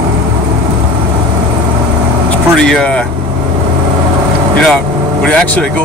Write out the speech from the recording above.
It's pretty, you know, when you actually go